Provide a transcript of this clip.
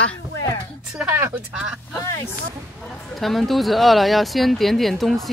吃下午茶。他们肚子饿了，要先点点东西。